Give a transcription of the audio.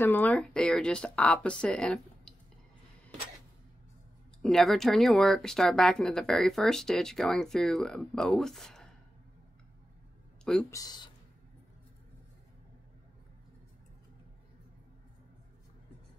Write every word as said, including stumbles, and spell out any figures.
Similar, they are just opposite, and never turn your work. Start back into the very first stitch, going through both. Oops.